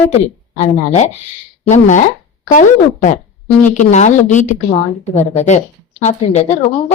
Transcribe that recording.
தெரியும். அதனால நம்ம கல் உப்பை இன்னைக்கு நாள்ல வீட்டுக்கு வாங்கிட்டு வருவது அப்படின்றது ரொம்ப